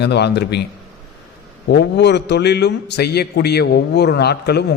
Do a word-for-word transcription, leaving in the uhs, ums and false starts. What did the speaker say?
வந்து வாழ்ந்திருப்பீங்க. ஒவ்வொரு தொழிலும் செய்யக்கூடிய ஒவ்வொரு நாட்களும்.